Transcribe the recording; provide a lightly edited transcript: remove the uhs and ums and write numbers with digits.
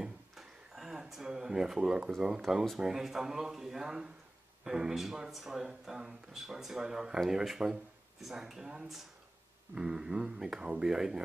Hát, Mivel foglalkozol? Tanulsz még? Még tanulok, igen. Miskolcról jöttem, miskolci vagyok. Hány éves vagy? 19. Mik a hobbiaid? Mi